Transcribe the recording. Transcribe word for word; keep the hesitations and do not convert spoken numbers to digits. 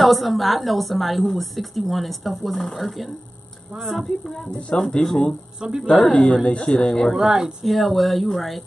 Know somebody, I know somebody who was sixty-one and stuff wasn't working. Some people have different Some people Some people thirty and they shit ain't working. Right. Yeah, well, you're right.